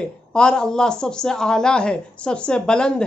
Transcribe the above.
और अल्लाह सबसे आला है, सबसे बुलंद।